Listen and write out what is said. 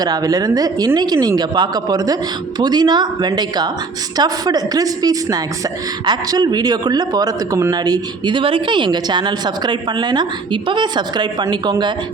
ராவிலிருந்து இன்றைக்கி நீங்கள் பார்க்க போகிறது புதினா வெண்டைக்காய் stuffed crispy snacks. Actual வீடியோக்குள்ளே போகிறதுக்கு முன்னாடி இது வரைக்கும் எங்கள் சேனல் சப்ஸ்கிரைப் பண்ணலைன்னா இப்போவே சப்ஸ்கிரைப் பண்ணிக்கோங்க.